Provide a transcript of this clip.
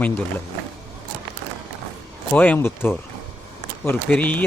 அமைந்துள்ளது. கோயம்புத்தூர் ஒரு பெரிய